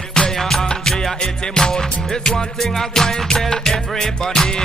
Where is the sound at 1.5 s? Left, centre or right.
Left.